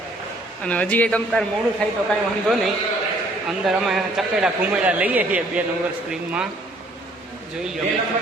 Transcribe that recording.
અને હજી એ તમ તાર મોડું થાય તો કાંઈ વાંધો નહીં. અંદર અમે ચકેડા ઘુમેડા લઈએ છીએ 2 નંબર સ્ક્રીનમાં, જોઈ લ્યો.